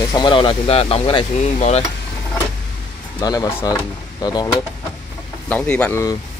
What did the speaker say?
Xong bắt đầu là chúng ta đóng cái này xuống vào đây. Đó này vào sờ to lốt. Đóng thì bạn.